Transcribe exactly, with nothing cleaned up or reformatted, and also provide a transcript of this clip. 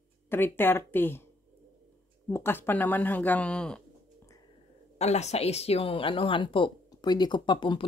three thirty. Bukas pa naman hanggang alas sais yung anuhan po. Pwede ko pa pupunta.